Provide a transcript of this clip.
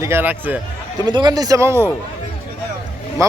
লিখে রাখছে। তুমি দোকান দিচ্ছ মামু?